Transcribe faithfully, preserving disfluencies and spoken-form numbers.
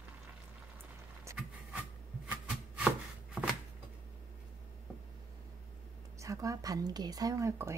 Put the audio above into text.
사과 반 개 사용할 거예요.